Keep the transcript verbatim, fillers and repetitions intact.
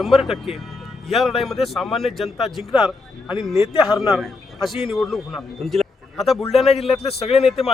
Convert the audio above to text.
शंभर टक्के या लढाईमध्ये सामान्य जनता जिंकणार आणि नेते हरणार अशी ही निवडणूक होणार. आता बुलढाणा जिल्ह्यातले सगळे नेते.